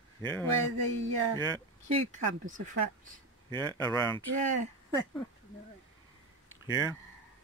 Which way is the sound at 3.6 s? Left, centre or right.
Centre.